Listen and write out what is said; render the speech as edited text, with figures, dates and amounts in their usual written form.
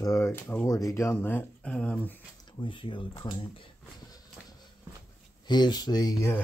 So I've already done that. Where's the other crank? Here's the